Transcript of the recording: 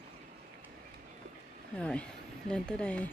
Rồi, lên tới đây.